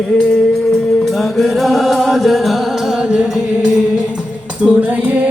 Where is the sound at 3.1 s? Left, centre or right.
Centre.